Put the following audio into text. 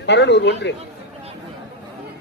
Paranur 1.